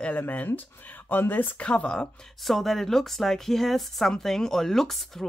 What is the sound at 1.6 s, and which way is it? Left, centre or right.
Speech, left.